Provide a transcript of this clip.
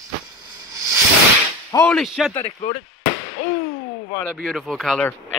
Holy shit, that exploded. Oh, what a beautiful color.